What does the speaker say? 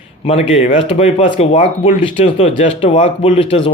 మనకి west బైపాస్కి walkable డిస్టెన్స్తో, just walkable distance.